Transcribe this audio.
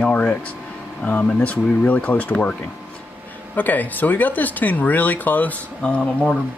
RX, and this will be really close to working. Okay, so we've got this tuned really close. I'm going to